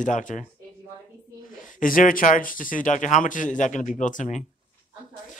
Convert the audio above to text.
The doctor. If you want to be seen, yes. Is there a charge to see the doctor? How much is that going to be billed to me? I'm sorry?